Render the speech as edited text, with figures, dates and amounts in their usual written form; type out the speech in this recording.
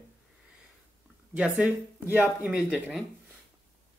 जैसे ये आप इमेज देख रहे हैं।